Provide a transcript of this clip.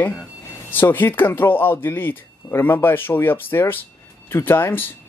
So hit Control Alt Delete. Remember I show you upstairs 2 times.